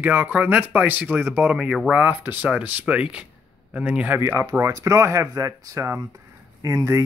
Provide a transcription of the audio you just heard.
Go across, and that's basically the bottom of your rafter, so to speak, and then you have your uprights. But I have that in the